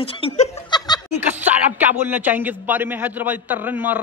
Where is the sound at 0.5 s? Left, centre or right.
Centre.